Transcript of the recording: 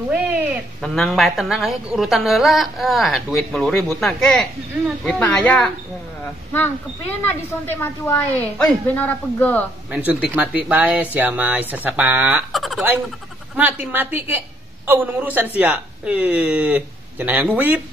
Duit. Tenang bae, tenang, ayo urutan heula. Ah, duit melu ributna ke. Duit mah aya. Mang, kepiye nak disuntik mati wae? Oi. Ben ora pegel. Main suntik mati bae sia mah sasapa. Tuh aing mati-mati ke. Oh, nu urusan sia. Eh, cenah yang duit.